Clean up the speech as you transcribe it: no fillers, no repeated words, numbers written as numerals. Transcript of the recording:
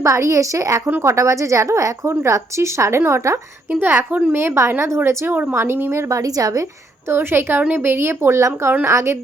বাড়ি এসে এখন কটা বাজে জানো? এখন রাত্রি 9:30। কিন্তু এখন মেয়ে বায়না ধরেছে ওর মানিমিমের বাড়ি যাবে, তো সেই কারণে বেরিয়ে পড়লাম। কারণ আগের